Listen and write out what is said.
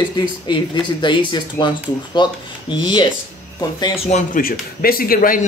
If this is the easiest one to spot. Yes, contains one creature. Basically, right